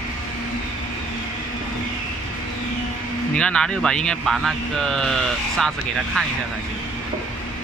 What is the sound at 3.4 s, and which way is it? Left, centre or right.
Speech, centre.